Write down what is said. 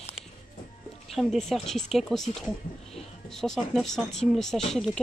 Crème dessert cheesecake au citron. 69 centimes le sachet de